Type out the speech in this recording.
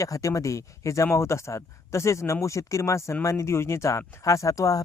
खात्यामध्ये हे जमा होत असतात. तसेच नमो शेतकरी महासन्मान निधी योजनेचा हा सातवा.